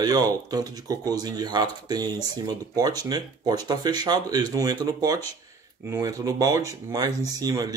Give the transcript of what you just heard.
Aí, ó, o tanto de cocôzinho de rato que tem em cima do pote, né? O pote tá fechado, eles não entram no pote, não entram no balde, mas em cima ali.